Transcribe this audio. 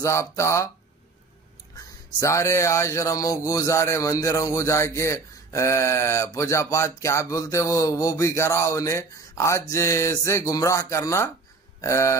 ज़ाब्ता सारे आश्रमों को, सारे मंदिरों को जाके पूजा पाठ क्या बोलते वो भी करा उन्हें। आज से गुमराह करना।